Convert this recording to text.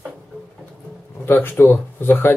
Так что заходите.